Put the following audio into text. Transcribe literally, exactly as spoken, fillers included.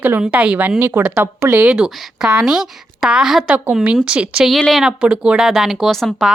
ఉంటాయి, ఇవన్నీ కూడా తప్పు లేదు. కానీ తాహతకు మించి చెయ్యలేనప్పుడు కూడా దానికోసం.